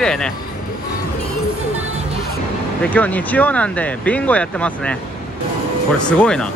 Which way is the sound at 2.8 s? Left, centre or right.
Centre.